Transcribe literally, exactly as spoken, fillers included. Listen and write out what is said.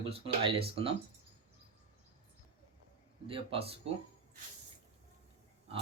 Table spoon oil వేసుకుందాం. కొద్దిగా పసుపు.